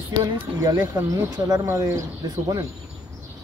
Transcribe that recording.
Y alejan mucho el arma de su oponente.